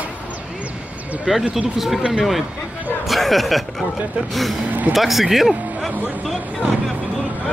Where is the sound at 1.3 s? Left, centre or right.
Centre.